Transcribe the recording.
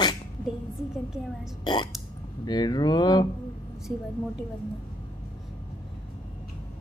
Daisy करके आवाज। डेडरू। उसी बात मोटी बात में।